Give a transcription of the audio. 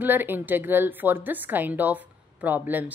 Integral for this kind of problems.